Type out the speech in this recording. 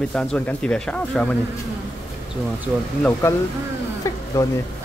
Mi tan chuan kan ti ve hram hram a ni. Chuvang chuan in lo kal vek dawn ni.